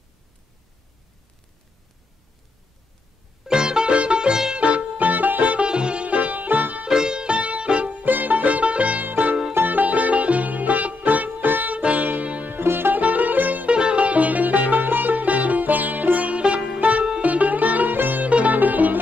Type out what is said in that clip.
(no speech)